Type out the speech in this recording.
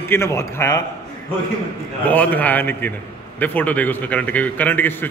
निक्की ने बहुत खाया, बहुत खाया निक्की ने। देख फोटो देख उसका, करंट के।